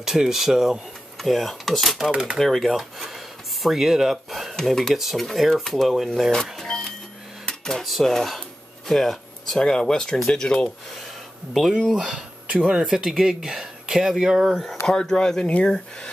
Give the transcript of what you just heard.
Too, so yeah, this will probably, there we go, free it up, maybe get some airflow in there. That's, yeah, so I got a Western Digital Blue 250 gig Caviar hard drive in here.